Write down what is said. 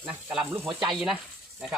นะกะหล่ำรูปหัวใจนะ